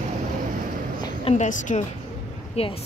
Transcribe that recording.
Ambassador, yes.